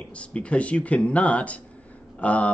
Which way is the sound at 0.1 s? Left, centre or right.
Left.